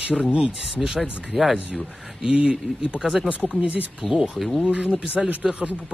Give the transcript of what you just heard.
Очернить, смешать с грязью и показать, насколько мне здесь плохо. И вы уже написали, что я хожу по